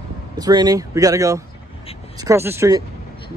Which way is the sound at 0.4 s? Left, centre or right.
Centre.